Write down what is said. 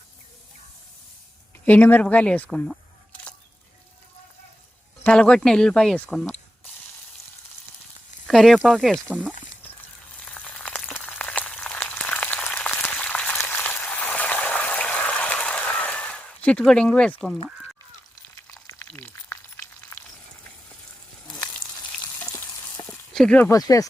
ఎండుమిరపకాయలు వేసుకుందాం. తలగొట్టిన ఎల్లుల్లిపాయ వేసుకుందాం. కరివేపాకు వేసుకుందాం. చిటికెడు ఇంగు వేసుకుందాం. చిటికెడు పసుపు వేసుకుందాం.